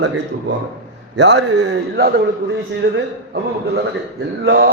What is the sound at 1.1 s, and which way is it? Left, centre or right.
A man's voice, right.